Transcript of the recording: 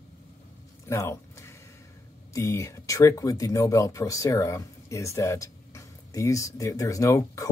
Now, the trick with the NobelProcera is that there's no